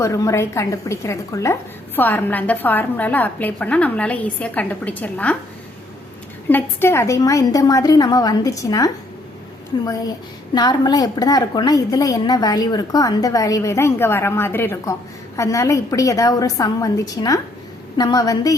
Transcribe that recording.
ஒரு முறை கண்டுபிடிக்கிறதுக்குள்ள ஃபார்முலா. அந்த ஃபார்முலாவில் அப்ளை பண்ணால் நம்மளால் ஈஸியாக கண்டுபிடிச்சிடலாம். நெக்ஸ்ட்டு அதே மாதிரி இந்த மாதிரி நம்ம வந்துச்சுன்னா நார்மலாக எப்படி தான் இருக்கும்னா, இதில் என்ன வேல்யூ இருக்கோ அந்த வேல்யூவே தான் இங்கே வர மாதிரி இருக்கும். அதனால இப்படி ஏதாவது ஒரு சம் வந்துச்சுன்னா நம்ம வந்து